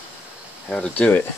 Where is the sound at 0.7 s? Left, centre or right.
Centre.